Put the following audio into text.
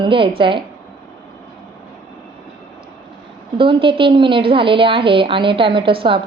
घ्यायचं आहे. 2 ते 3 मिनिट झालेले आहे आणि टोमॅटो सॉफ्ट.